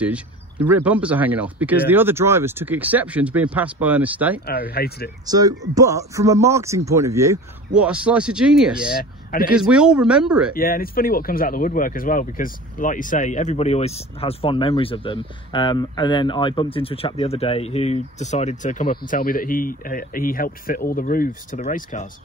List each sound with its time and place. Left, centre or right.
0.0 s speech: centre
4.6 s speech: left
5.2 s speech: centre
8.8 s speech: left
9.6 s speech: centre
10.5 s speech: left